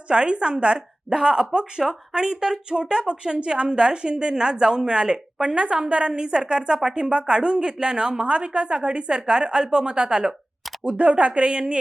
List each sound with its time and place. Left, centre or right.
0.1 s a woman's voice: right
5.5 s a woman's voice: right
10.8 s speech: right